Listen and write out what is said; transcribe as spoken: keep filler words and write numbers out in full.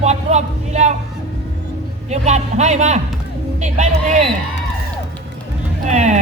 บอลรอบนี้แล้ว มีโอกาสให้มา ติดไปตรงนี้ แหม